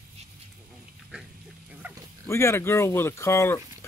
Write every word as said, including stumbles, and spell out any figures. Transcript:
We got a girl with a collar.